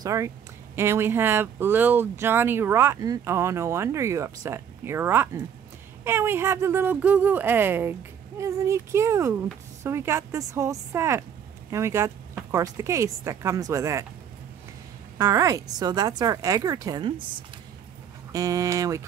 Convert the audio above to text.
Sorry. And we have Little Johnny Rotten. Oh, no wonder you're upset. You're rotten. And we have the little Goo Goo Egg. Isn't he cute? So we got this whole set. And we got, of course, the case that comes with it. All right, so that's our Eggertons. And we